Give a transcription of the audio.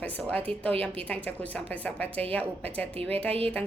Phasso āditto, yampidaṃ cakkhusamphassapaccayā uppajjati vedayitaṃ